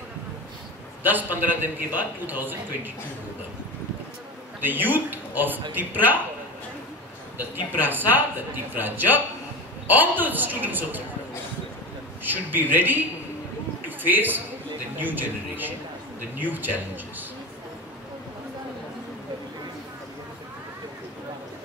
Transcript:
10-15 दिन के बाद 2022 होगा। The youth of Tipra, the Tiprasa, the Tiprajwk, all the students of Tripura should be ready to face the new generation, the new challenges.